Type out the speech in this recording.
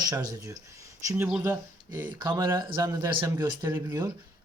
Şarj ediyor. Şimdi burada kamera zannedersem gösterebiliyor.